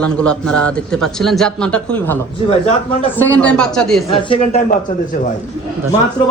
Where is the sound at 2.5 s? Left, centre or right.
Left.